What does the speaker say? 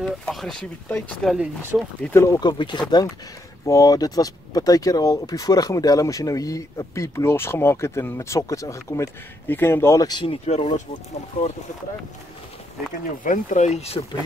Aggressiwiteit stel jy hierso. Het hulle ook 'n bietjie gedink waar dit was partykeer al op die vorige modelle moes jy nou hier 'n piep losgemaak het en met sockets ingekom het. Hier kan jy hom dadelik sien, die twee rollers word na mekaar toe getrek. Jy kan jou windry se.